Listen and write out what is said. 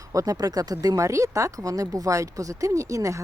От, наприклад, димарі, так, вони бувають позитивні і негативні.